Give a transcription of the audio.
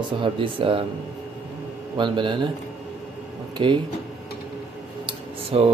Also have this one banana. Okay, so.